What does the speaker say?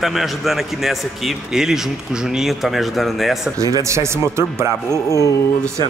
Tá me ajudando aqui nessa aqui. Ele junto com o Juninho tá me ajudando nessa. A gente vai deixar esse motor brabo. Ô, Luciano,